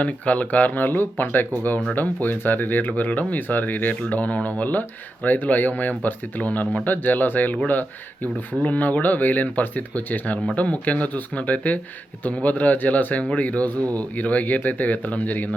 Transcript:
గల కారణాలు పంట ఎక్కువగా ఉండడం, పోయినసారి రేట్లు పెరగడం, ఈసారి రేట్లు డౌన్ అవడం వల్ల రైతులు అయోమయం పరిస్థితిలో ఉన్నారన్నమాట. జలాశయాలు కూడా ఇప్పుడు ఫుల్ ఉన్నా కూడా వేయలేని పరిస్థితికి వచ్చేసినారన్నమాట. ముఖ్యంగా చూసుకున్నట్టయితే తుంగభద్ర జలాశయం కూడా ఈరోజు 20 గేట్లు అయితే ఎత్తడం జరిగింది.